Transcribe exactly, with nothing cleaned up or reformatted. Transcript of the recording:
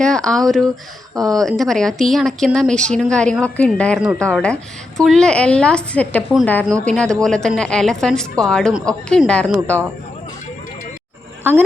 ആ ഒരു എന്താ പറയുക, തീ അണയ്ക്കുന്ന മെഷീനും കാര്യങ്ങളൊക്കെ ഉണ്ടായിരുന്നു കേട്ടോ. അവിടെ ഫുള്ള് എല്ലാ സെറ്റപ്പും ഉണ്ടായിരുന്നു. പിന്നെ അതുപോലെ തന്നെ എലഫൻറ്റ് സ്ക്വാഡും ഒക്കെ ഉണ്ടായിരുന്നു കേട്ടോ. അങ്ങനെ.